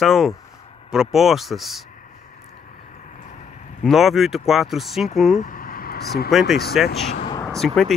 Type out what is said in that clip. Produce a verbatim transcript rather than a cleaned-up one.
Então, propostas nove oito quatro cinco um cinquenta e sete cinquenta.